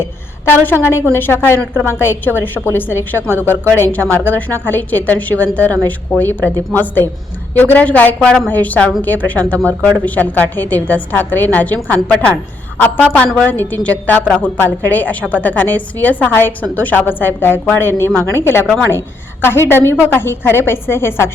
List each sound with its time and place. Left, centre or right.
0.0 s a woman's voice: left